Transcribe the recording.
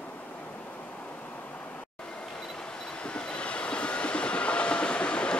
(no speech)